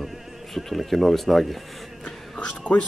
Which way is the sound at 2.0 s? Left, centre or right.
Centre.